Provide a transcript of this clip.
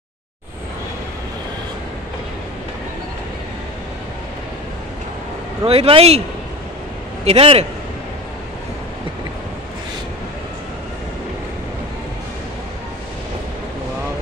रोहित भाई इधर।